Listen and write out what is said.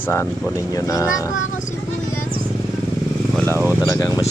Saan po ninyo na Ako sibuyas. Wala ho talagang.